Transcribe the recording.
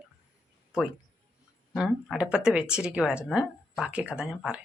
പോയി. അടുപ്പത്ത് വെച്ചിരിക്കുമായിരുന്നു. ബാക്കി കഥ ഞാൻ പറയാം.